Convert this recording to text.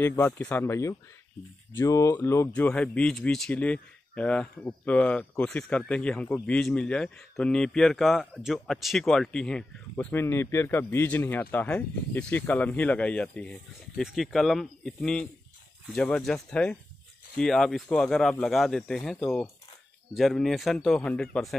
एक बात किसान भाइयों, जो लोग जो है बीज के लिए कोशिश करते हैं कि हमको बीज मिल जाए, तो नेपियर का जो अच्छी क्वालिटी है उसमें नेपियर का बीज नहीं आता है, इसकी कलम ही लगाई जाती है। इसकी कलम इतनी ज़बरदस्त है कि आप इसको अगर आप लगा देते हैं तो जर्मिनेशन तो 100%